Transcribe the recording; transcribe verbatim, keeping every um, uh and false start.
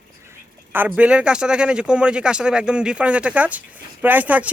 আর বেলের কাজটা দেখেন, এই যে কোমরে যে কাজটা থাকবে একদম ডিফারেন্স একটা কাজ। প্রাইস থাকছে।